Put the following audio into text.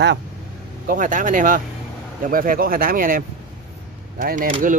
Không? Cốt 28 anh em ha. Dòng ba phe cốt 28 nha anh em. Đấy, anh em cứ lưu.